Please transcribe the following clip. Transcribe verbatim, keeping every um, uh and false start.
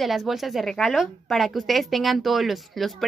De las bolsas de regalo para que ustedes tengan todos los, los precios.